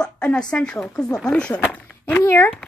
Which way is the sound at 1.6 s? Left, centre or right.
Left.